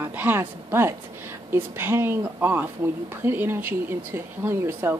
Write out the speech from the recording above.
Past, but it's paying off when you put energy into healing yourself.